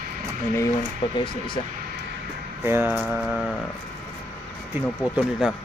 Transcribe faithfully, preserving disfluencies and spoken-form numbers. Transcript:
May naiwan pa guys na isa. Kaya pinuputol nila.